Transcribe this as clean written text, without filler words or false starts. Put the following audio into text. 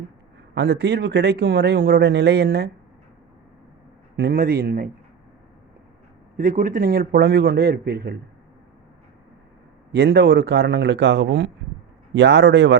அந்த தீர்வு கிடைக்கும் வரை உங்களுடைய நிலை என்ன? நிம்மதியின்மை. இதை குறித்து நீங்கள் புலம்பிக் கொண்டே இருப்பீர்கள். எந்த ஒரு காரணங்களுக்காகவும் யாருடைய